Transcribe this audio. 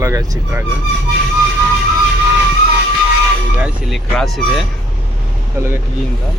Guys, ಇದ್ರಾಗ guys ಇಲ್ಲಿ cross ಇದೆ ಕಲಘಟಗಿಯಿಂದ.